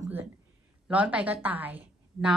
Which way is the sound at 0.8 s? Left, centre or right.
Centre.